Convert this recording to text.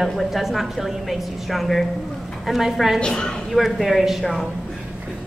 What does not kill you makes you stronger. And my friends, you are very strong.